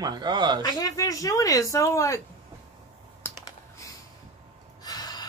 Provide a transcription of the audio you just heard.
My gosh. I can't finish doing it. So like.